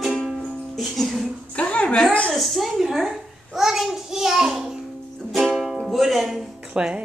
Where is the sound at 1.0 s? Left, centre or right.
Centre.